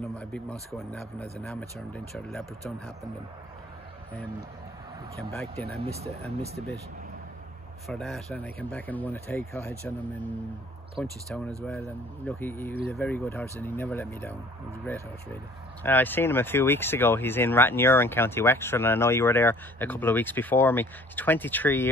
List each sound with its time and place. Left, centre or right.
0.2 s speech: centre
5.3 s speech: centre
5.8 s speech: right
7.9 s speech: centre
11.0 s speech: centre